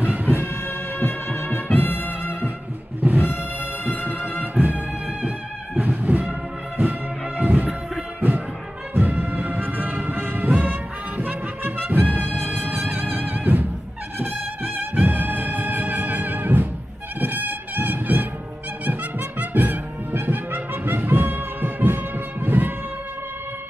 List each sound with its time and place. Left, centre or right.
0.0 s music: right
0.4 s music: left
3.0 s music: right
5.8 s music: right
8.9 s music: right